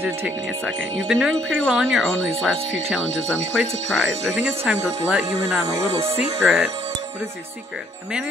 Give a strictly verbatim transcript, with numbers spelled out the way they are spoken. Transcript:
Did take me a second. You've been doing pretty well on your own these last few challenges. I'm quite surprised. I think it's time to let you in on a little secret. What is your secret? I managed